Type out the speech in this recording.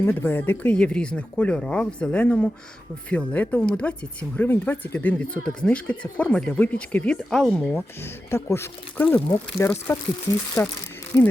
Медведики є в різних кольорах, в зеленому, в фіолетовому, 27 гривень, 21% знижки. Це форма для випічки від Алмо. Також килимок для розкатки тіста. І не